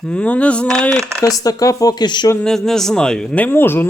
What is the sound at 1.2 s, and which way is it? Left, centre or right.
Speech, left.